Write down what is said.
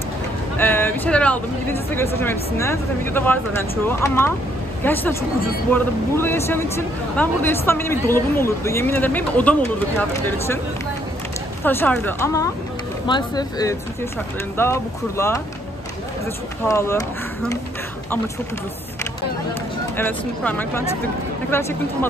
Bir şeyler aldım. Gidince size göstereceğim hepsini. Zaten videoda var zaten çoğu ama gerçekten çok ucuz. Bu arada burada yaşayan için, ben burada yaşasam benim bir dolabım olurdu. Yemin ederim benim bir odam olurdu kıyafetler için. Taşardı ama maalesef Türkiye şartlarında bu kurla bize çok pahalı. Ama çok ucuz. Evet, şimdi Primark'tan çıktık. Ne kadar çektim tam.